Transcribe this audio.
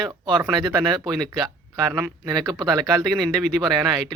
ഓർഫനേജിൽ തന്നെ പോയി നിൽക്കുക. കാരണം നിനക്കിപ്പോൾ തൽക്കാലത്തേക്ക് നിന്റെ വിധി പറയാനായിട്ടില്ല.